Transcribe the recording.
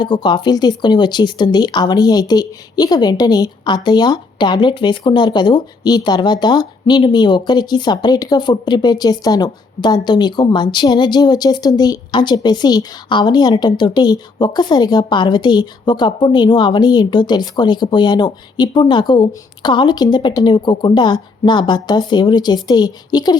కాఫీలు తీసుకుని వచ్చి ఇస్తుంది అవని అయితే. ఇక వెంటనే అత్తయ్య ట్యాబ్లెట్ వేసుకున్నారు కదూ, ఈ తర్వాత నేను మీ ఒక్కరికి సపరేట్గా ఫుడ్ ప్రిపేర్ చేస్తాను, దాంతో మీకు మంచి ఎనర్జీ వచ్చేస్తుంది అని చెప్పేసి అవని అనటంతో ఒక్కసారిగా పార్వతి, ఒకప్పుడు నేను అవని ఏంటో తెలుసుకోలేకపోయాను, ఇప్పుడు నాకు కాలు కింద పెట్టనివ్వకోకుండా నా భర్త సేవలు చేస్తే ఇక్కడ.